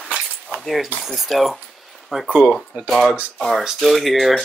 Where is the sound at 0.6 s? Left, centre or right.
Centre.